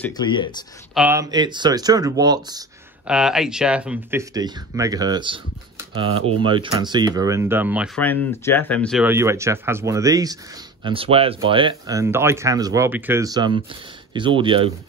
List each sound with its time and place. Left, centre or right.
0.0 s speech: centre
0.9 s speech: centre
3.1 s speech: centre